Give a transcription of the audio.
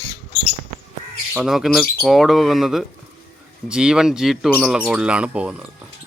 അപ്പോൾ നമുക്കിന്ന് കോഡ് പോകുന്നത് G1 G2 എന്നുള്ള കോഡിലാണ് പോകുന്നത്.